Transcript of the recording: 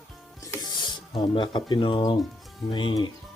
หอมแล้วครับพี่น้อง นี่